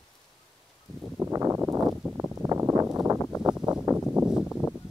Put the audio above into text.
(no speech)